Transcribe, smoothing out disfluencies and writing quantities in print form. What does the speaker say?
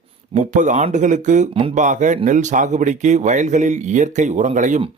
30 ஆண்டுகளுக்கு முன்பாக நெல் சாகுபடிக்கு வயல்களில் இயற்கை உரங்களையும்